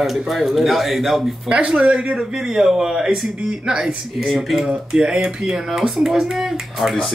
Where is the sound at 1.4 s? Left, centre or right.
Right.